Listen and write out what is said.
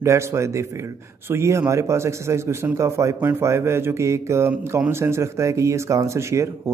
That's why they failed. So ये हमारे पास exercise question का 5.5 है, जो कि एक कॉमन सेंस रखता है कि ये इसका आंसर शेयर हो।